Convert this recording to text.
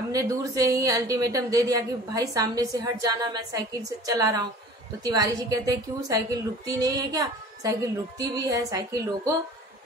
हमने दूर से ही अल्टीमेटम दे दिया कि भाई सामने से हट जाना, मैं साइकिल से चला रहा हूँ। तो तिवारी जी कहते हैं क्यों साइकिल रुकती नहीं है क्या? साइकिल रुकती भी है, साइकिल रोको।